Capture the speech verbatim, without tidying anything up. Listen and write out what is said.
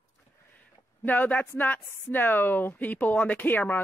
No, that's not snow, people on the camera.